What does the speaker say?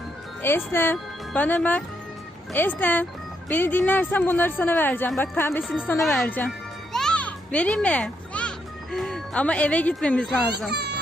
Eslem, bana bak. Eslem, beni dinlersen bunları sana vereceğim. Bak, pembesini sana vereceğim. Vereyim mi? Ama eve gitmemiz lazım.